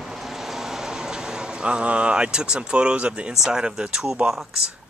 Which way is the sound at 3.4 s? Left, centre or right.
Centre.